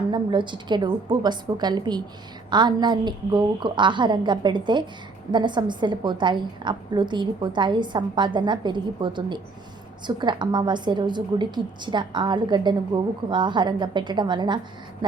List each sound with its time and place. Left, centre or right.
0.1 s a woman's voice: centre